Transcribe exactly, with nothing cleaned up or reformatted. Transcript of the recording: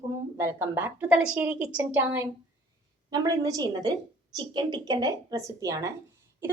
Welcome back to Thalassery Kitchen Time. നമ്മൾ ഇന്ന് ചെയ്യുന്നത് ചിക്കൻ ടിക്കന്റെ റെസിപ്പിയാണ്. ഇത്.